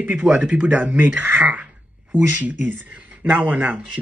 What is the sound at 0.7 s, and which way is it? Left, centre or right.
Speech, right.